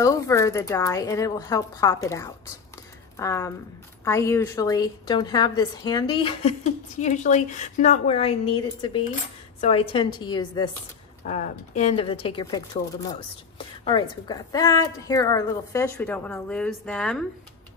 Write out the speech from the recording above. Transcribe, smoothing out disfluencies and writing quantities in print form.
Over the die and it will help pop it out. I usually don't have this handy. It's usually not where I need it to be, so I tend to use this end of the Take Your Pick tool the most. All right, so we've got that. Here are our little fish. We don't want to lose them.